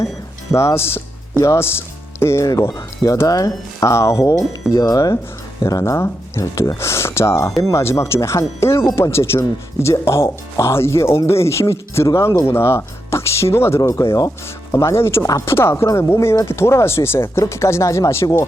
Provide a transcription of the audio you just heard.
다섯, 여섯, 일곱, 여덟, 아홉, 열, 11, 12. 자, 맨 마지막쯤에 한 일곱 번째쯤 이제 이게 엉덩이에 힘이 들어간 거구나. 딱 신호가 들어올 거예요. 만약에 좀 아프다 그러면 몸이 이렇게 돌아갈 수 있어요. 그렇게까지는 하지 마시고.